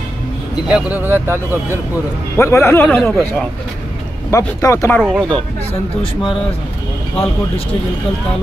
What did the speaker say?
जिल्हा गुलबर्गा, तालुका अफजलपूर। बोल, बोल, हनु, हनु, हनु, बस, हाँ। बापू, तमारो ओळख दो। संतोष महाराज, बालकोट डिस्ट्रिक्ट, इलकल तालुका।